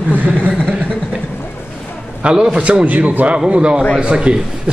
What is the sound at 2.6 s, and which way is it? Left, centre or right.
A man's voice, right.